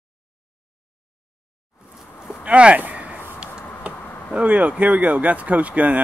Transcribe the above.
Alright. Okay, here we go. Got the coach gun.